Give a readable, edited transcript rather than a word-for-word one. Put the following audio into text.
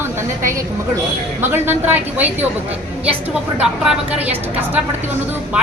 ಒಂದು ತಂದೆ ತಾಯಿಗೆ ಆಕಿ ಮಗಳು, ಮಗಳ ನಂತರ ಆಕಿ ವೈದ್ಯ ಒಬ್ಬಕ್ಕೆ. ಎಷ್ಟು ಒಬ್ರು ಡಾಕ್ಟರ್ ಆಗ್ಬೇಕಾದ್ರೆ ಎಷ್ಟು ಕಷ್ಟಪಡ್ತೀವಿ ಅನ್ನೋದು ಭಾಳ.